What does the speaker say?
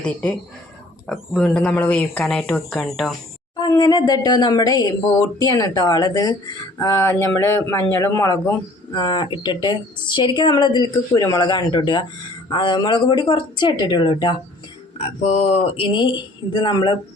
ചെയ്തിട്ട് വീണ്ടും നമ്മൾ വേവിക്കാനായിട്ട് വെക്കുകയാണ് കേട്ടോ. അങ്ങനെ ഇതട്ടോ നമ്മുടെ ബോട്ടിയാണ് കേട്ടോ ആളത്. നമ്മൾ മഞ്ഞളും മുളകും ഇട്ടിട്ട് ശരിക്കും നമ്മൾ ഇതിലേക്ക് കുരുമുളകാണ് കേട്ടോ ഇടുക. മുളക് പൊടി കുറച്ചേ ഇട്ടിട്ടുള്ളൂ കേട്ടോ. അപ്പോൾ ഇനി ഇത് നമ്മൾ